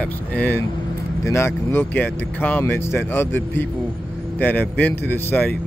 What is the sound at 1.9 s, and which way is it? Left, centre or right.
A man's voice, left.